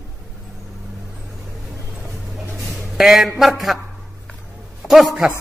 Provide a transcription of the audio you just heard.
Marka qofkas.